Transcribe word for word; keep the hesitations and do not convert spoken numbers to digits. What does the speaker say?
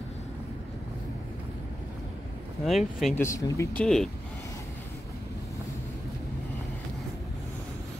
I think this is gonna be good.